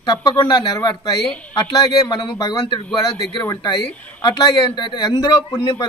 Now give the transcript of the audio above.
తప్పకుండా నెరవేరుతాయి. అట్లాగే మనము భగవంతుడికి కూడా దగ్గర ఉంటాయి. అట్లాగే ఏంటంటే ఎందరో పుణ్య.